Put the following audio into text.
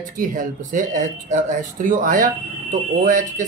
की हेल्प से H3O आया तो OH के।